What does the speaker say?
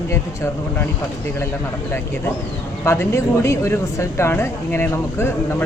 പഞ്ചായത്ത് ചേർന്നുകൊണ്ടാണ് ഈ പദ്ധതികളെല്ലാം നടപ്പിലാക്കിയത്. അപ്പം അതിന്റെ കൂടി ഒരു റിസൾട്ടാണ് ഇങ്ങനെ നമുക്ക് നമ്മുടെ.